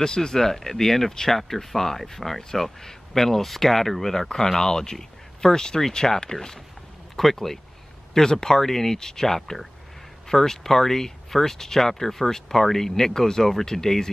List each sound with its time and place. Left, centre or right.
0.0 s speech: left
7.2 s speech: centre